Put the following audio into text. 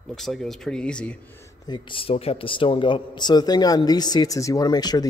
Looks like it was pretty easy. They still kept the stow and go. So the thing on these seats is you want to make sure